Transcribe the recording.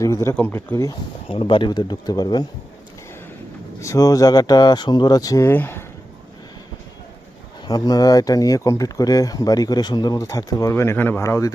ভিতরে কমপ্লিট করি বাড়ির ভিতরে ঢুকতে পারবেন। সো জায়গাটা সুন্দর আছে, আপনারা এটা নিয়ে কমপ্লিট করে বাড়ি করে সুন্দর মতো থাকতে পারবেন। এখানে ভাড়াও দিতে।